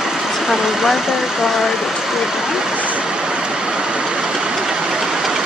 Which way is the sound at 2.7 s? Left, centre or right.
Right.